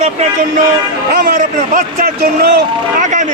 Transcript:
আপনার জন্য, আমার আপনার বাচ্চার জন্য আগামী।